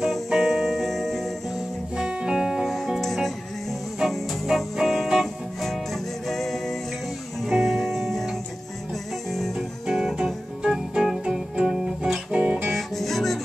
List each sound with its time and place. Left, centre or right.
0.0 s music: centre
2.0 s music: centre
2.6 s music: centre
4.7 s music: centre
9.6 s music: centre
12.3 s guitar: centre
12.7 s music: centre